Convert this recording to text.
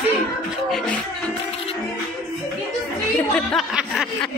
কিন্তু।